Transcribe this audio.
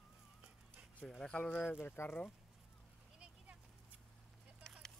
Sí, aléjalo del carro.